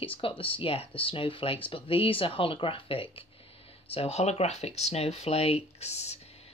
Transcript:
It's got the, yeah, the snowflakes, but these are holographic. So holographic snowflakes.